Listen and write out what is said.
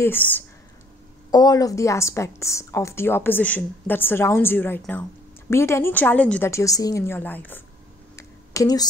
All of the aspects of the opposition that surrounds you right now, be it any challenge that you're seeing in your life? Can you